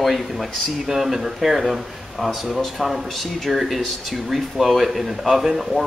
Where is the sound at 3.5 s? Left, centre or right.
Centre.